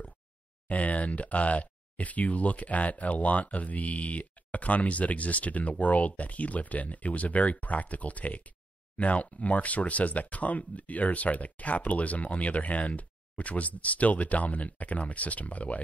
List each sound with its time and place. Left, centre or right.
0.7 s speech: left